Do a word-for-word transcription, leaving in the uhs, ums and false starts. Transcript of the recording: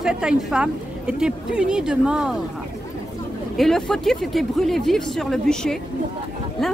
Faite à une femme était punie de mort. Et le fautif était brûlé vif sur le bûcher.